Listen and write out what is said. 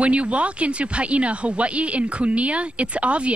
When you walk into Paina, Hawaii in Kunia, it's obvious.